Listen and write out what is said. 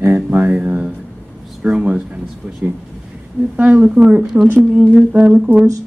And my stroma is kind of squishy. Your thylakoid, don't you mean your thylakoids?